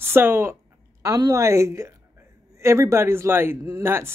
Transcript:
So I'm like, everybody's like not